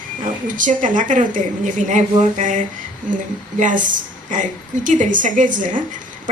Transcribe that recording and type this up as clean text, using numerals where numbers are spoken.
उच्च कलाकार होते, म्हणजे विनायक बुवा काय, व्यास काय, कितीतरी सगळेच जण.